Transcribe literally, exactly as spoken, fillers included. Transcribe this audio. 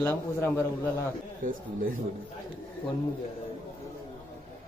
எல்லாம் பூசுறான் பாரு உள்ளெல்லாம். ஃபேஸ்புக்கில். பொண்ணு.